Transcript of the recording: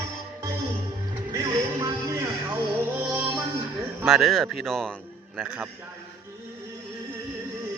มาเด้อพี่น้องนะครับ